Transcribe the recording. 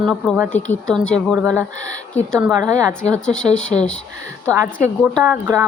প্রভাতী কীর্তন, যে ভোরবেলা কীর্তন বার হয়, আজকে হচ্ছে সেই শেষ। তো আজকে গোটা গ্রাম।